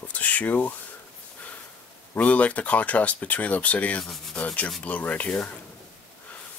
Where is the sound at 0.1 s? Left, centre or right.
Left.